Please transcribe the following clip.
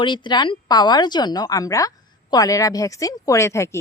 পরিত্রাণ পাওয়ার জন্য আমরা কলেরা ভ্যাকসিন করে থাকি।